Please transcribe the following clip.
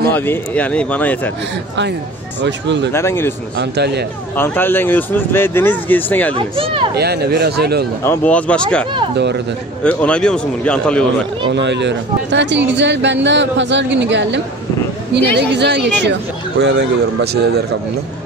Mavi yani bana yeter. Aynen. Hoş bulduk. Nereden geliyorsunuz? Antalya. Antalya'dan geliyorsunuz ve deniz gezisine geldiniz. Yani biraz öyle oldu. Ama Boğaz başka. Doğrudur. Onaylıyor musun bunu bir Antalyalı olarak? Onaylıyorum. Tatil güzel. Ben de pazar günü geldim. Yine de güzel geçiyor. Konya'dan geliyorum, Bahçelievler kampından.